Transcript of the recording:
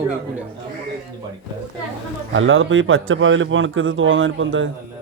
അല്ലാതെ ഇപ്പോൾ ഈ പച്ച പകലിപ്പോൾ എനിക്കിത് തോന്നാനിപ്പോൾ എന്താ?